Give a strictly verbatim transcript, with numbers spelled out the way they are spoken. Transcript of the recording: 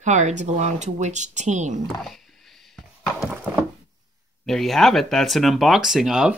Cards belong to which team. There you have it. That's an unboxing of.